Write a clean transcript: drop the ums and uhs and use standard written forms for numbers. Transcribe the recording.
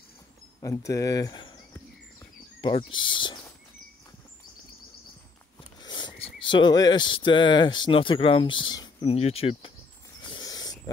And birds. So the latest snotograms from YouTube.